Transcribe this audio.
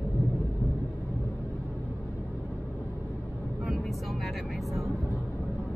I'm gonna be so mad at myself.